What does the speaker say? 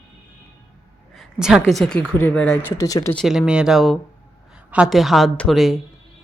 ঝাঁকে ঝাঁকে ঘুরে বেড়ায় ছোট ছোট ছেলেমেয়েরাও হাতে হাত ধরে।